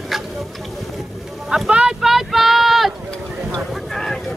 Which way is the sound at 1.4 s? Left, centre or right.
Centre.